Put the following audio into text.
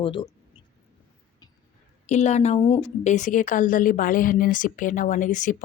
ಇಲ್ಲ ನಾವು ಬೇಸಿಗೆ ಕಾಲದಲ್ಲಿ ಬಾಳೆಹಣ್ಣಿನ ಸಿಪ್ಪೆಯನ್ನು ಒಣಗಿಸಿ.